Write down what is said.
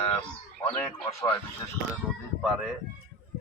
অনেক অসহায়, বিশেষ করে নদীর পাড়ে।